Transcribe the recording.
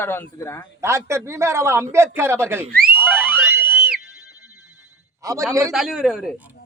வந்துக்கிறேன். டாக்டர் பீமாராவ் அம்பேத்கர் அவர்கள். அவர் நம்ம தலைவர் அவரு.